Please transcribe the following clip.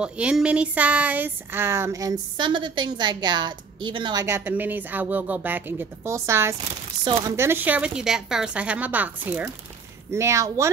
In mini size, and some of the things I got, even though I got the minis, I will go back and get the full size. So I'm going to share with you that first. I have my box here. Now, one